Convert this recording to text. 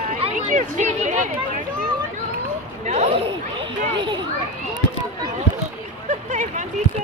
I think you're too big, aren't you? No? Okay.